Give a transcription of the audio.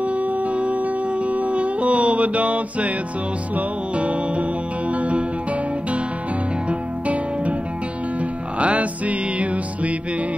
But don't say it so slow. I see you sleeping.